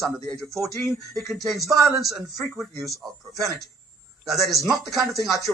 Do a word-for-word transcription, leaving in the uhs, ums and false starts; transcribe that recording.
Under the age of fourteen. It contains violence and frequent use of profanity. Now, that is not the kind of thing our children